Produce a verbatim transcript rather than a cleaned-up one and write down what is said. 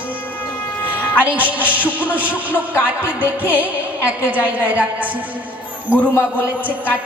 আর এই শুকনো শুকনো কাঠি দেখে এক জায়গায় রাখছে। গুরুমা বলেছে কাঠি।